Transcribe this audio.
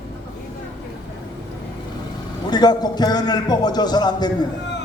우리가 국회의원을 뽑아줘서는 안 됩니다.